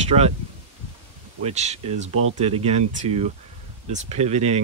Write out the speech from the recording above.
Strut, which is bolted again to this pivoting.